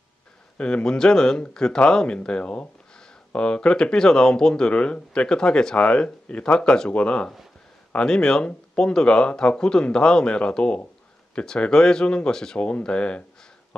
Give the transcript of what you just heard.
문제는 그 다음인데요. 그렇게 삐져나온 본드를 깨끗하게 잘 닦아주거나 아니면 본드가 다 굳은 다음에라도 제거해 주는 것이 좋은데,